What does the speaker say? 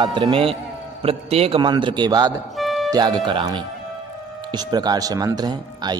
रात्र में प्रत्येक मंत्र के बाद त्याग करावें। इस प्रकार से मंत्र हैं। आइए।